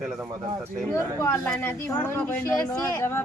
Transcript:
లేదమ్మా అదంతా సేమ్. ఎవరు పోవాలనేది మొండి చేసి.